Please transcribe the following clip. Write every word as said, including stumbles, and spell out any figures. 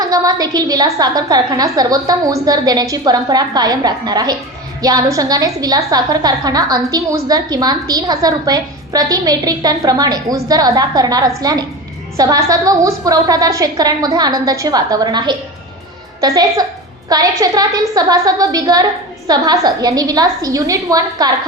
हंगामात देखील विलास साखर कारखाना सर्वोत्तम ऊस दर देण्याची परंपरा कायम राखणार आहे. या अनुषंगानेच विलास साखर कारखाना अंतिम ऊस दर किमान तीन हजार रुपये प्रति मेट्रिक टन प्रमाणे ऊस दर अदा करणार असल्याने सभासद व ऊस पुरवठादार शेतकऱ्यांमध्ये आनंदाचे वातावरण आहे. तसेच कार्यक्षेत्रातील सभासद व बिगर सभासद यांनी विलास युनिट वन कारखाना.